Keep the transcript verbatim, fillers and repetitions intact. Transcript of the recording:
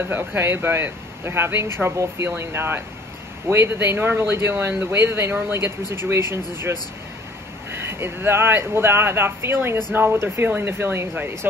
Okay, but they're having trouble feeling that way that they normally do, and the way that they normally get through situations is just that, well, that, that feeling is not what they're feeling. They're feeling anxiety. So.